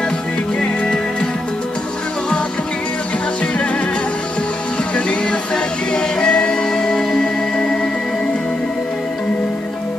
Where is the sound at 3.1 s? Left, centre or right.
Left.